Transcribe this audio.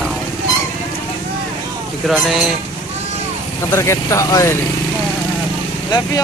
Dikirane ngeter ketok ini. Lah piye?